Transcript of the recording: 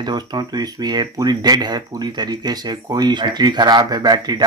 दोस्तों, तो इसमें ये पूरी डेड है पूरी तरीके से, कोई बैटरी ख़राब है, बैटरी।